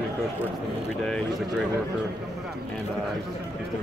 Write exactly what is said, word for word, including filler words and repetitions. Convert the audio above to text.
Coach works them every day. He's a great worker, and uh, he's, he's doing.